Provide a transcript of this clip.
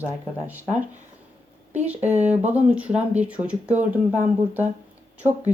Arkadaşlar. Bir balon uçuran bir çocuk gördüm ben burada. Çok